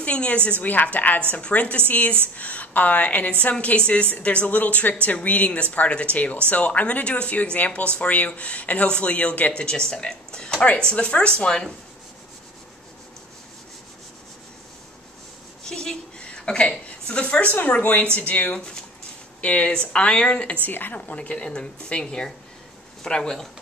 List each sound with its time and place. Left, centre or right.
0.0 s a woman's voice: left
0.6 s a woman's voice: left
9.5 s speech: left
15.6 s a sound: centre
17.6 s speech: left
20.6 s a woman's voice: left
20.9 s speech: left